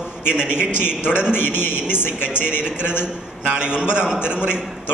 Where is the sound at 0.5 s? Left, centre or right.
Left.